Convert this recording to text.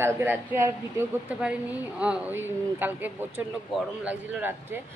কালকে রাত্রে আর ভিডিও করতে পারিনি, ওই কালকে প্রচণ্ড গরম লাগছিল রাত্রে।